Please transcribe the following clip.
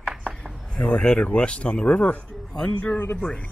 And we're headed west on the river under the bridge.